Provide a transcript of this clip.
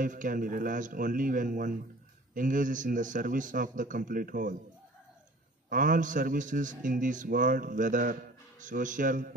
Life can be realized only when one engages in the service of the complete whole. All services in this world, whether social,